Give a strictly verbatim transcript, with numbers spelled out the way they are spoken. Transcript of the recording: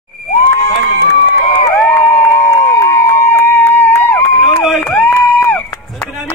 Danke sehr. Hallo Leute, ich bin